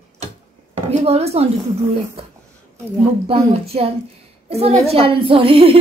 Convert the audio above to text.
We've always wanted to do like mukbang or challenge. It's not a challenge, sorry.